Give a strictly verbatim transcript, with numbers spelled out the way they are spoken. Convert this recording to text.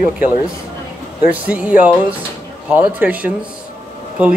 Killers. They're C E Os, politicians, police.